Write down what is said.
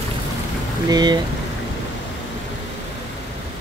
ນີ້.